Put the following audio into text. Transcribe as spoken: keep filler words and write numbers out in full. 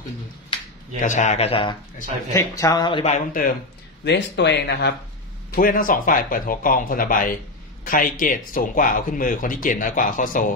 ขึ้นมือ กาชากาชา เทคเช้านะครับอธิบายเพิ่มเติม rest ตัวเองนะครับ ผู้เล่นทั้งสองฝ่ายเปิดหัวกองคนละใบ ใครเกรดสูงกว่าเอาขึ้นมือ คนที่เกรดน้อยกว่าเอาเข้า soul.